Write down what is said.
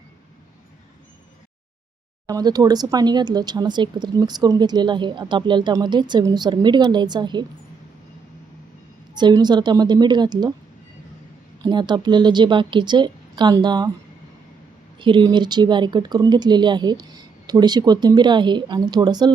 त्यामध्ये थोडंसं पाणी घातलं, छान असं एकत्रित मिक्स करून घेतलेलं आहे. आता आपल्याला त्यामध्ये चवीनुसार मीठ घालायचं आहे. चवीनुसार त्यामध्ये मीठ घातलं आणि आता आपल्याला जे बाकीचे कांदा, हिरवी मिरची बारीक कट करून घेतलेली आहे, थोडीशी कोथिंबीर आहे आणि थोडंसं.